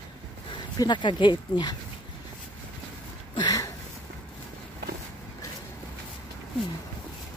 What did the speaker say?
Pinaka-gate niya. Ayan.